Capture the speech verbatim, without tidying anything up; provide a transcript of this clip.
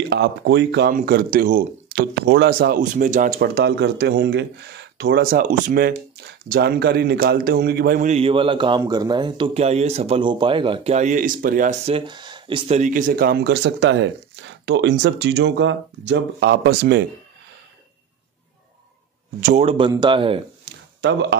आप कोई काम करते हो तो थोड़ा सा उसमें जांच पड़ताल करते होंगे, थोड़ा सा उसमें जानकारी निकालते होंगे कि भाई मुझे ये वाला काम करना है तो क्या ये सफल हो पाएगा, क्या ये इस प्रयास से इस तरीके से काम कर सकता है। तो इन सब चीज़ों का जब आपस में जोड़ बनता है तब।